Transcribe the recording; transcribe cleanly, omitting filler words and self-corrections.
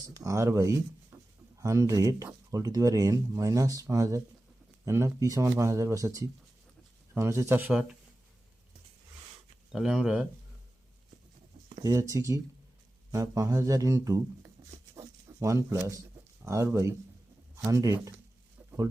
R by 100 whole to the power n minus 5000, কেননা P সমান 5000 বসাচ্ছি, সমান হচ্ছে 408। তাহলে আমরা পেয়ে যাচ্ছি কি না 5000 into one plus R by 100 whole.